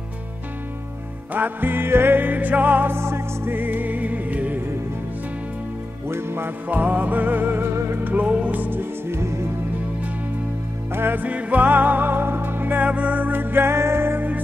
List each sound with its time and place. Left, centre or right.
1.3 s music: right
2.9 s music: right
3.5 s music: right
6.0 s music: right
6.7 s music: right
7.7 s music: right
8.0 s music: right
9.0 s music: right
10.9 s music: right
11.1 s music: right
12.8 s music: right